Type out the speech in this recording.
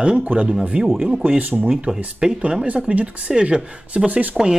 Âncora do navio? Eu não conheço muito a respeito, né? Mas acredito que seja. Se vocês conhecem